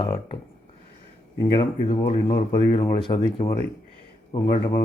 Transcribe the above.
ஆகட்டும். இங்கனம் இதுபோல் இன்னொரு பதிவில் உங்களை சந்திக்கும் வரை உங்களிடம்.